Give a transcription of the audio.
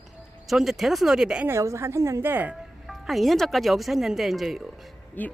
저 이제 대사스놀이 매년 여기서 했는데 한 2년 전까지 여기서 했는데 이제.